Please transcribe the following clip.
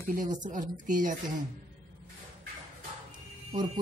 पीले वस्त्र अर्पित किए जाते हैं। और।